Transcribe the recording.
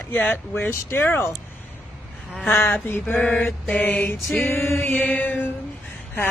Yet wish Daryl. Happy birthday to you.